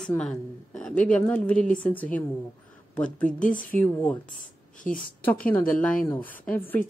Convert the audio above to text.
Man, maybe I've not really listened to him more, but with these few words, he's talking on the line of everything.